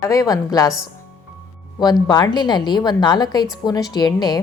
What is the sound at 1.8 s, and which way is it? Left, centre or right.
A woman's voice, centre.